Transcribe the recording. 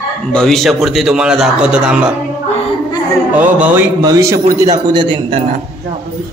भविष्यपूर्ती तुम्हाला दाखवतो, थांबा. हो, भविष्यपूर्ती दाखवू द्या त्यांना.